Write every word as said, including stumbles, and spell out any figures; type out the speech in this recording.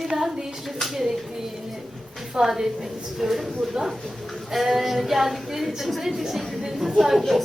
Değişmesi gerektiğini ifade etmek istiyorum burada. Ee, geldikleri için de teşekkürlerimi, saygılarımı.